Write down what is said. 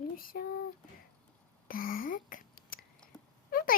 Так. Ну, та.